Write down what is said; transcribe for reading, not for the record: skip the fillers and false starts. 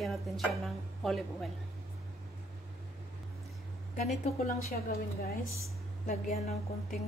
Lagyan natin siya ng olive oil. Ganito ko lang siya gawin, guys. Lagyan ng konting